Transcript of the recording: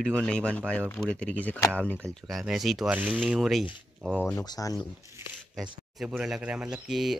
Video नहीं बन पाई और पूरे तरीके से ख़राब निकल चुका है। वैसे ही तो अर्निंग नहीं हो रही और नुकसान पैसा से बुरा लग रहा है, मतलब कि।